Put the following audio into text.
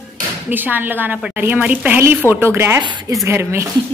निशान लगाना पड़ता है। हमारी पहली फोटोग्राफ इस घर में।